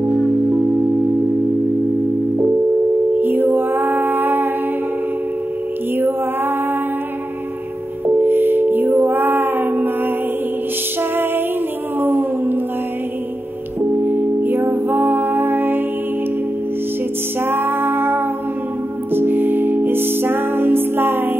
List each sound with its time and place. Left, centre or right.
3.2 s a sound: right
8.2 s music: right
11.0 s music: right
14.0 s music: right
17.5 s music: right